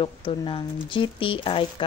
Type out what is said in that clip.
Produkto ng GTI.